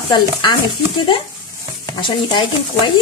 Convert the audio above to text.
أفضل اعمل فيه كده عشان يتعجن كويس.